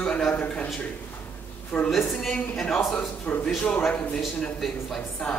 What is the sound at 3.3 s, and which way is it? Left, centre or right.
Speech, left.